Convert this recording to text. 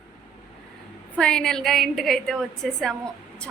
ఫైనల్గా ఇంటికైతే వచ్చేసాము.